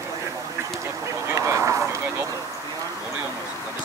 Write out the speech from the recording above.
Ne, pogodio ga je dobro. Boli ono, da ne.